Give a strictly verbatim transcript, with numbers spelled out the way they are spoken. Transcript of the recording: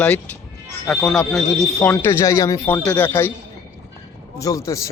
Light. এখন আপনি যদি ফ্রন্টে যাই, আমি ফ্রন্টে দেখাই, জ্বলতেছে।